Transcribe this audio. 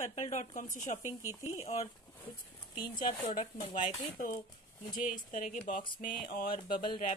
purplle.com से shopping की थी और कुछ 3-4 प्रोडक्ट मंगवाए थे, तो मुझे इस तरह के बॉक्स में और बबल रैप।